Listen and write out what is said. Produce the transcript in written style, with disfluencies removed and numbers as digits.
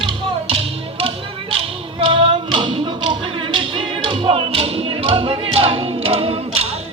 മുന്നിൽ വന്ന് വിളങ്ങും. നന്ദു കൂപ്പി വിളിച്ചിടുമ്പോൾ മുന്നിൽ വന്ന് വിളങ്ങും.